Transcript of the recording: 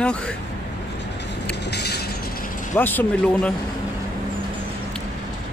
Noch Wassermelone.